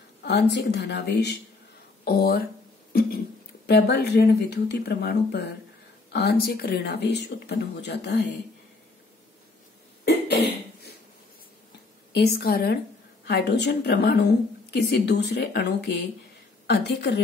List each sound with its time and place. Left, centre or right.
0.2 s a woman's voice: left
2.9 s a sound: left
3.6 s speech: left
10.0 s cough: left
12.1 s a woman's voice: left